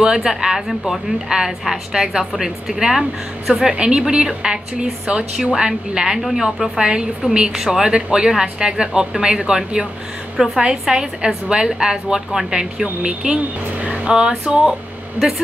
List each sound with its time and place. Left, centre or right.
0.0 s a woman's voice: centre
0.6 s a woman's voice: centre
3.7 s a woman's voice: right; by 6.7 s centre
6.8 s a woman's voice: centre
7.8 s speech: right
10.3 s a woman's voice: centre
10.6 s a woman's voice: centre
15.1 s a woman's voice: centre